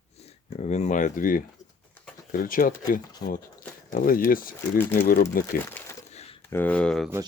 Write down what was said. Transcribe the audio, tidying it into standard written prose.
Він має дві крильчатки, от, але є різні виробники. Значить,